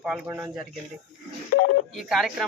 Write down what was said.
పాల్గొనడం జరిగింది. ఈ కార్యక్రమం.